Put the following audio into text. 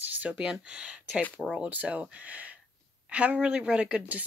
Dystopian type world. So I haven't really read a good